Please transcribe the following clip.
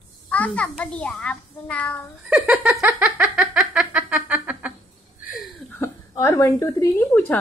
और सब बढ़िया, आप सुनाओ। और 1 2 3 नहीं पूछा?